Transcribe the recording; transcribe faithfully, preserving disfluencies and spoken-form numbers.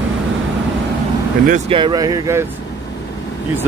And this guy right here, guys, he's the